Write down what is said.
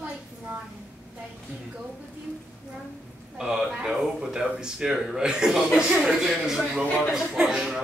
Like run, like he go with you, run? Like fast? No, but that would be scary, right? If I'm like sprinting and there's a robot just flying around.